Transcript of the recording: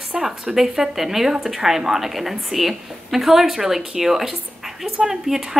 Socks, would they fit then? Maybe I'll have to try them on again and see. The color's really cute. I just want to be a